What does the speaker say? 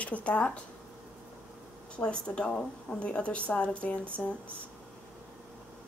With that, place the doll on the other side of the incense.